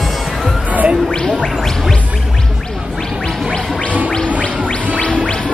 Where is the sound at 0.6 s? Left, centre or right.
Right.